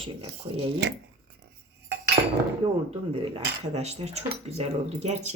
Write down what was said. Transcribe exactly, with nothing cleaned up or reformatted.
Şöyle koyayım. Yoğurdum böyle arkadaşlar. Çok güzel oldu gerçekten.